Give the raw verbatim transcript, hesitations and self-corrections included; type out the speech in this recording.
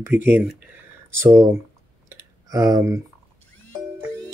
Begin. So um,